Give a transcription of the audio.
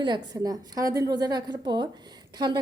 লাগছে না। সারাদিন রোজা রাখার পর ঠান্ডা।